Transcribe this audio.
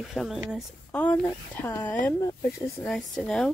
Filming this on time, which is nice to know.